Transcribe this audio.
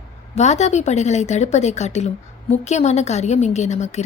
வாதாபி படைகளை தடுப்பதைக் காட்டிலும் முக்கியமான காரியம் இங்கே நமக்கு.